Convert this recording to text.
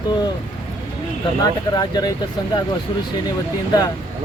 ಕರ್ನಾಟಕ ರಾಜ್ಯ ರೈತ ಸಂಘ ಹಾಗೂ ಹಸಿರು ಸೇನೆ ವತಿಯಿಂದ.